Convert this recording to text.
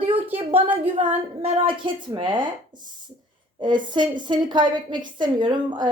Diyor ki bana güven, merak etme. Seni kaybetmek istemiyorum.